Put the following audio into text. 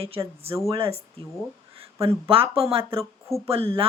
जवळ असती हो, पण बाप मात्र खूप लांब.